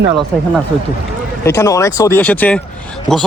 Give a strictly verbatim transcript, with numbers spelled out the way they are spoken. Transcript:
এখানে আছে। এখানে অনেক সৌদি এসেছে গোসল।